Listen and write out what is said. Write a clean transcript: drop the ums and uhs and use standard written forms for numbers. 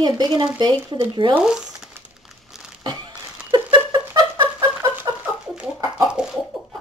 A big enough bag for the drills? Wow.